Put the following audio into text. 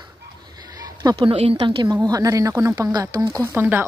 Mapuno yung tangke, manguha na rin ako ng panggatong ko, pangdao.